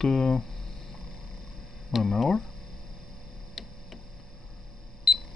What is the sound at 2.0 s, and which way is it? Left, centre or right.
Speech, centre.